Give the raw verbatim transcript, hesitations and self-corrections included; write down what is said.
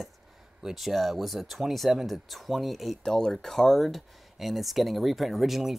Which uh, was a twenty-seven to twenty-eight dollar card, and it's getting a reprint originally.